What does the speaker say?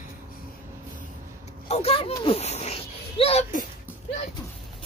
Oh God!